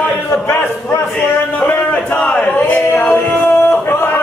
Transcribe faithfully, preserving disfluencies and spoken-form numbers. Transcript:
You're the best wrestler in the Maritimes.